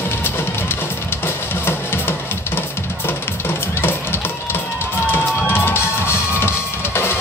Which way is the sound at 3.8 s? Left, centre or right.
Left.